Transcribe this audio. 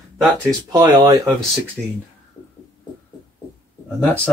That is pi I over 16. And that's